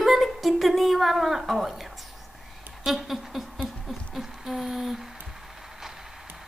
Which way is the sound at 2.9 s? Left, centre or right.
Centre.